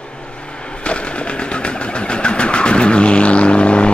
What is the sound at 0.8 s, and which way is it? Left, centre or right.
Sewing machine, left.